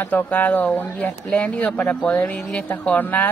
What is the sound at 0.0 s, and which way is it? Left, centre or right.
A man's voice, left.